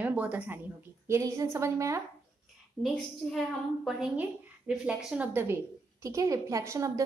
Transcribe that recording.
में बहुत आसानी होगी। ये रिलेशन समझ में आया। नेक्स्ट है हम पढ़ेंगे reflection of the wave, ठीक है। Reflection of the